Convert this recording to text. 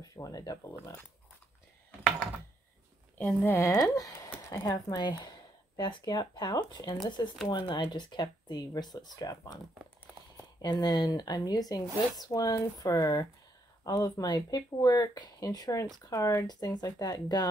If you want to double them up. And then I have my Basquiat pouch, and this is the one that I just kept the wristlet strap on. And then I'm using this one for all of my paperwork, insurance cards, things like that, gum.